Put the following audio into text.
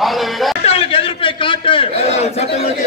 சட்டங்களுக்கு எதிர்ப்பை காட்டு.